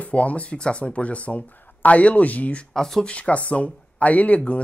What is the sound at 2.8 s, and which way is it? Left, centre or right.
Speech, centre.